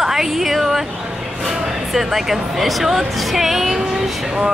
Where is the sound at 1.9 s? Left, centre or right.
Centre.